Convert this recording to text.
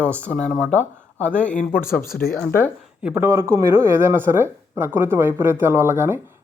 వస్తున్నాయన్నమాట. అదే input subsidy. అంటే ఇప్పటి వరకు మీరు ఏదైనా సరే ప్రకృతి వైపరీత్యాల వల్ల కానీ,